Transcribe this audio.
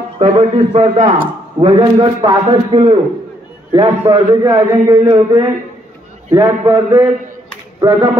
कबड्डी स्पर्धा वजन गट 65 किलो या स्पर्धेचे आयोजन केले होते. या स्पर्धेत प्रथम.